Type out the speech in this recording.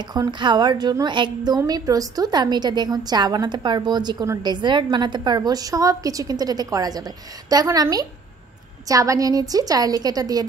এখন খাওয়ার জন্য একদমই প্রস্তুত। আমি এটা দিয়ে এখন চা বানাতে পারবো, যে কোনো ডেজার্ট বানাতে পারবো, সব কিছু কিন্তু এটাতে করা যাবে। তো এখন আমি চা বানিয়ে নিচ্ছি, চায়ের লিকারটা দিয়ে।